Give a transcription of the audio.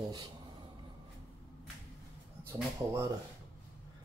That's an awful lot of.